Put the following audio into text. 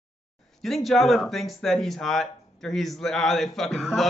Do you think Jabba thinks that he's hot? Or he's like, ah, they fucking love